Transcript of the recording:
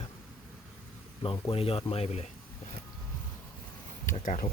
น้องกล้วยในยอดไหม้ไปเลยนะครับ อากาศ